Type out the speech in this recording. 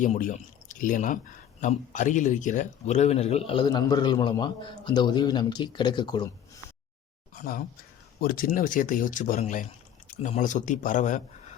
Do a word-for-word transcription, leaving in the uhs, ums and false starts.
முடியும். இல்லைன்னா நம் அருகில் இருக்கிற உறவினர்கள் அல்லது நண்பர்கள் மூலமாக அந்த உதவி நமக்கு கிடைக்கக்கூடும். ஆனால் ஒரு சின்ன விஷயத்தை யோசித்து பாருங்களேன். நம்மளை சுற்றி பறவை.